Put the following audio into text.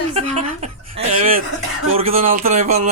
Evet. Korkudan altına yapanlar.